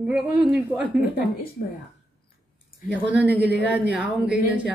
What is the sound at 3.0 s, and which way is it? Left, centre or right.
Speech, centre.